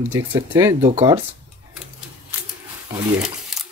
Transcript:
देख सकते हैं दो कार्ड्स और ये।